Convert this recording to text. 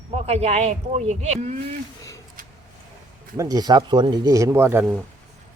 บ่ขยายให้ปู่อีกดิ มันสิสับสนอีกดิเห็นบ่ดัน